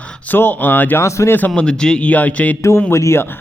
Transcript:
so ജാസ്മിനെ സംബന്ധിച്ച് ഈ ആഴ്ച ഏറ്റവും വലിയ